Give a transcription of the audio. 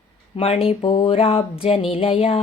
మణిపూరాబ్జనిలయ.